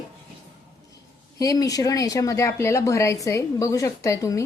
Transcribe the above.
हे मिश्रण याच्यामध्ये आपल्याला भरायचं आहे. बघू शकताय तुम्ही.